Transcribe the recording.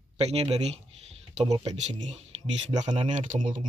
P-nya dari tombol P di sini. Di sebelah kanannya ada tombol.